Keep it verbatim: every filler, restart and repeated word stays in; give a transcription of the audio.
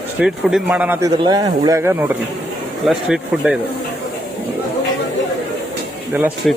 Street ಫುಡ್ಡಿಂದ ಮಾಡೋಣ ಅಂತಿದ್ರಲ್ಲ ಹುಬ್ಳ್ಯಾಗ, ನೋಡ್ರಿ, ಎಲ್ಲ ಸ್ಟ್ರೀಟ್ ಫುಡ್ ಇದು. ಇದೆಲ್ಲ ಸ್ಟ್ರೀಟ್.